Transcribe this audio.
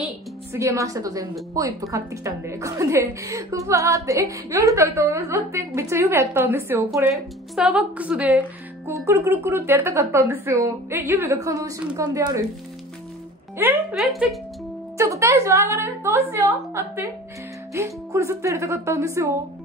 すげましたと全部。ホイップ買ってきたんで、これで、ふわーって、やりたいと思います。だって、めっちゃ夢やったんですよ、これ。スターバックスで、こう、くるくるくるってやりたかったんですよ。夢が叶う瞬間である。めっちゃ、ちょっとテンション上がる。どうしよう。あって。これずっとやりたかったんですよ。